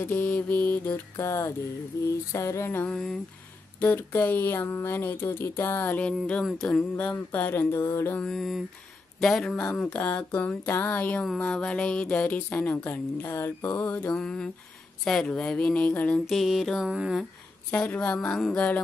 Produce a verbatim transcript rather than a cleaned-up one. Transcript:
தேவி துர்கா தேவி சரணம். துர்க்கை அம்மனை துதித்தால் என்றும் துன்பம் பறந்தோடும். தர்மம் காக்கும் தாயும் அவளை தரிசனம் கண்டால் போதும். சர்வ வினைகளும் தீரும், சர்வ மங்களம்.